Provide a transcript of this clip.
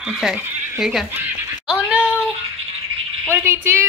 Okay, here you go. Oh no! What did he do?